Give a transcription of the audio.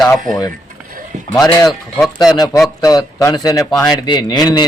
આપો એમ. મારે ફક્ત ને ફક્ત 365 દી નીણની.